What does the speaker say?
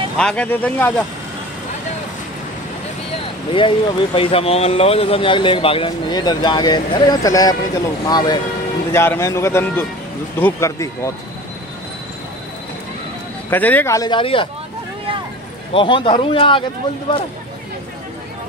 आके दे देंगे, आजा भैया। ये अभी पैसा मांग लो जैसे हम यहाँ लेके भाग जाएंगे, ये डर जा गए। अरे यहाँ चले अपने, चलो माँ भाई इंतजार में नुका तन धूप कर दी बहुत। कचहरी कहाँ ले जा रही है? कौन धरू यहाँ आके तो बोल दोबारा।